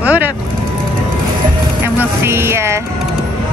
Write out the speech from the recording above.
Blow it up. And we'll see.